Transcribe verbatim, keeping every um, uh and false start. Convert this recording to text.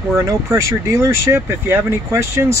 We're a no-pressure dealership. If you have any questions,